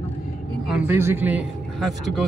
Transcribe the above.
I basically have to go